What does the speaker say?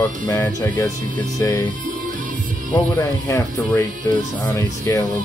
Match, I guess you could say. What would I have to rate this on a scale of